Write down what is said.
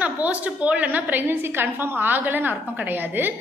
நான் போஸ்ட் போடலன்னா pregnancy confirm ஆகலைன்னு அர்த்தம் கிடையாது.